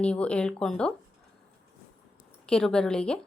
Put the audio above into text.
ನೀವು ಎಳ್ಕೊಂಡು ಕಿರುಬೆರಳಿಗೆ.